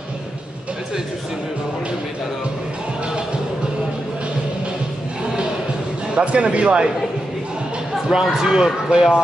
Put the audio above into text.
That's an interesting move. I wonder who made that up. That's gonna be like round 2 of playoffs.